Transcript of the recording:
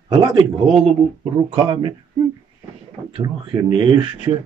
Гладить голову руками, трохи нижче.